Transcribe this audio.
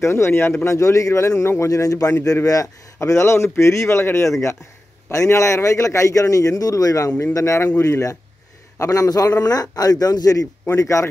வந்து வண்டி இப்போ நான் சொல்லிக்கிற வேலையில் இன்னும் கொஞ்சம் நெஞ்சு பண்ணி தருவேன். அப்போ இதெல்லாம் ஒன்றும் பெரிய விலை கிடையாதுங்க. 17,000 ரூபாய்க்குள்ள கைக்கரை நீங்கள் எந்த ஊரில் போய் வாங்க முடியும் இந்த நேரம் குறியில்? அப்போ நம்ம சொல்கிறோம்னா அதுக்கு தகுந்த சரி வண்டி கறக்க.